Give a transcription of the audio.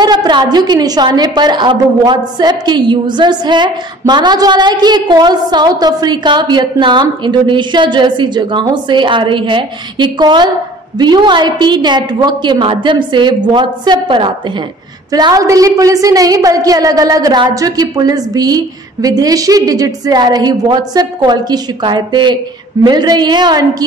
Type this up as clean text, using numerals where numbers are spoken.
अपराधियों के निशाने पर अब व्हाट्सएप के यूजर्स है। माना जा रहा है कि ये call south Africa, Vietnam, Indonesia जैसी जगहों से आ रही है। ये call VoIP network के माध्यम से व्हाट्सएप पर आते हैं। फिलहाल दिल्ली पुलिस ही नहीं बल्कि अलग अलग राज्यों की पुलिस भी विदेशी डिजिट से आ रही व्हाट्सएप कॉल की शिकायतें मिल रही हैं और इनकी।